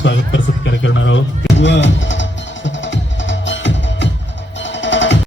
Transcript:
स्वागत पर सत्कार करणार आहोत. व.